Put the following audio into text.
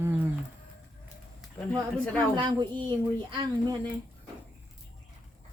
Ngua bun tham lang bu i ngui ang mẹ này.